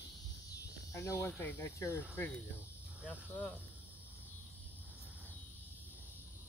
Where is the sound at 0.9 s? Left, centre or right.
Left.